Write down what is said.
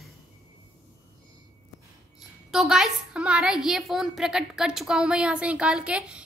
तो गाइस हमारा ये फ़ोन प्रकट कर चुका हूँ मैं यहाँ से निकाल के।